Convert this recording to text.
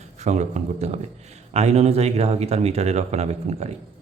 সংরক্ষণ করতে হবে। আইন অনুযায়ী গ্রাহকই তার মিটারের রক্ষণাবেক্ষণকারী।